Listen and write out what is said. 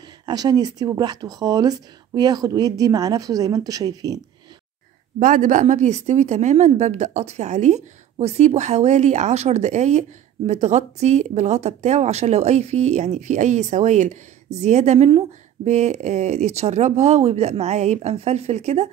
عشان يستوي براحته خالص وياخد ويدي مع نفسه زي ما أنتم شايفين. بعد بقى ما بيستوي تماما ببدأ اطفي عليه واسيبه حوالي 10 دقايق متغطي بالغطا بتاعه، عشان لو في اي سوائل زيادة منه بيتشربها ويبدأ معايا يبقى مفلفل كده.